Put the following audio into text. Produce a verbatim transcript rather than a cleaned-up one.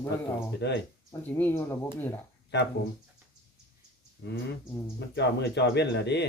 เบิ่งเอา ไปเลย มันสิมีอยู่ระบบนี่ล่ะ ครับผม อืม อืม มันจ่อมือจ่อเว้นแหละดิ